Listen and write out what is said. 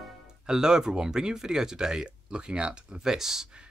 Hello everyone, bringing you a video today looking at this.